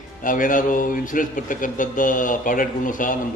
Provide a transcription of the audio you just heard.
ನಾವೇನಾದ್ರು ಇನ್ಶೂರೆನ್ಸ್ ಬರ್ತಕ್ಕಂಥದ್ದು ಪ್ರಾಡಕ್ಟ್ಗಳನ್ನು ಸಹ ನಮ್ಮ.